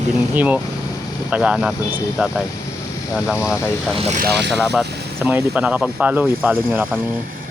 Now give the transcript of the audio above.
Ginhimo, tagaan naton si tatay. Yan lang, mga kaikang, damo-damo nga salamat. Sa mga hindi pa nakapag-follow, i-follow nyo na kami.